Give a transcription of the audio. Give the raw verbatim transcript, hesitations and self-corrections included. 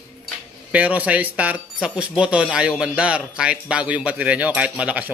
Pero sa start, sa push button, ayaw umandar kahit bago yung baterya nyo, kahit malakas yung